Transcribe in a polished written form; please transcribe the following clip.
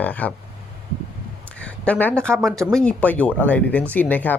ครับ ดังนั้นนะครับมันจะไม่มีประโยชน์อะไรเลยทั้งสิ้นนะครับ